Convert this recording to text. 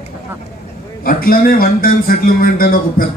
అట్లనే one time settlement అని ఒక పెద్ద